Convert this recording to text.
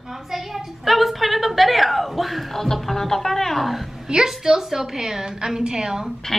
Mom said you had to. That was part of the video. That was the point of the video. You're still so pan. I mean tail.